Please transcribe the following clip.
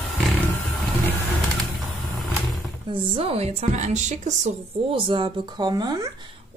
So, jetzt haben wir ein schickes Rosa bekommen.